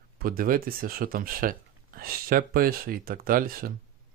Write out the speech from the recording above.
Подивитися, що там ще пише і так далі.